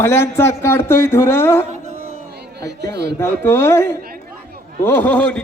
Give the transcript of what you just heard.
भल्यांचा काढतोय धुर, अड्ड्यावर धावतोय. हो हो.